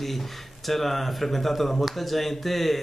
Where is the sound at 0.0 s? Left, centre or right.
Centre.